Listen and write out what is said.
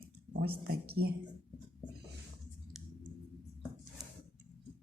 Ось такі.